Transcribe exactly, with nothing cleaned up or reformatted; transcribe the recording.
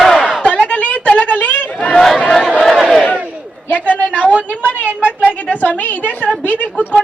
ತೊಲಗಲಿ, ತೊಲಗಲಿ. ಯಾಕಂದ್ರೆ ನಾವು ನಿಮ್ಮನೆ ಹೆಣ್ಮಕ್ಳಾಗಿದೆ ಸ್ವಾಮಿ. ಇದೇ ತರ ಬೀದಿಲಿ ಕೂತ್ಕೊಂಡು.